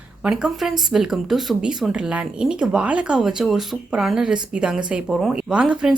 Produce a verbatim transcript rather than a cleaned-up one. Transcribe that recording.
வணக்கம் friends, welcome to Subi's Wonderland. இன்றைக்கி வாழைக்காய் வச்ச ஒரு சூப்பரான ரெசிபி தாங்க செய்ய போகிறோம். வாங்க ஃப்ரெண்ட்ஸ்.